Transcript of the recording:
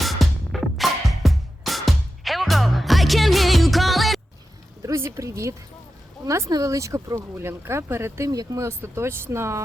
Here we go. I can hear you calling. Друзі, привіт! У нас невеличка прогулянка перед тим, як ми остаточно